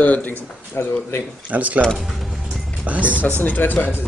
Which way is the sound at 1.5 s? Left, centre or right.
Right.